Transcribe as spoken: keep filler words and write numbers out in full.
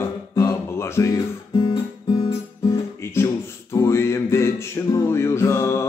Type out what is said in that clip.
обложив, и чувствуем вечную жажду.